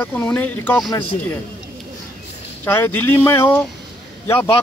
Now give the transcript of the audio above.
उन्होंने रिकॉग्नाइज किया है, चाहे दिल्ली में हो या।